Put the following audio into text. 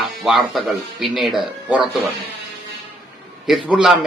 വാർത്തകൾ പിന്നീട് പുറത്തുവന്നു. ഹിസ്ബുള്ള.